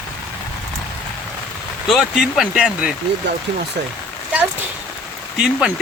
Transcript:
तो तीन पंटे रे. एक गावठी मासा आहे. तीन पंटे.